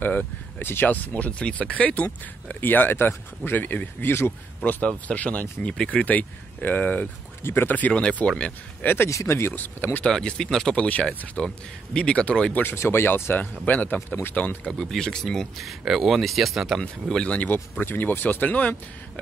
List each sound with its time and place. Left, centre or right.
0.0 s speech: left
2.4 s speech: left
7.9 s speech: centre
8.8 s speech: left
9.1 s speech: left
9.5 s speech: left
10.0 s speech: centre
12.7 s speech: left
14.3 s speech: left
14.7 s speech: centre
17.1 s speech: centre